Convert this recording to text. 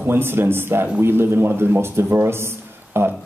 Coincidence that we live in one of the most diverse.